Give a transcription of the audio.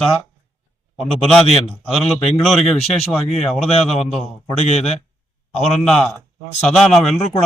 ಒಂದು ಬುನಾದಿಯನ್ನು, ಅದರಲ್ಲೂ ಬೆಂಗಳೂರಿಗೆ ವಿಶೇಷವಾಗಿ ಅವರದೇ ಆದ ಒಂದು ಕೊಡುಗೆ ಇದೆ. ಅವರನ್ನ ಸದಾ ನಾವೆಲ್ಲರೂ ಕೂಡ.